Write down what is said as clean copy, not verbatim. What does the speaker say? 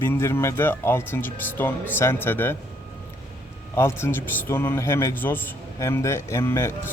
Bindirmede 6. piston sentede. 6. pistonun hem egzoz hem de emme.